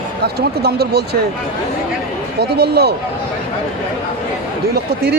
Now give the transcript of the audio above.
Customer তো দাম দর বলছে, কত বললো? 2,30,000।